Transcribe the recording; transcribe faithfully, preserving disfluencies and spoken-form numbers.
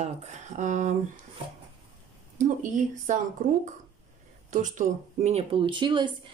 Так, а, ну и сам круг, то, что у меня получилось.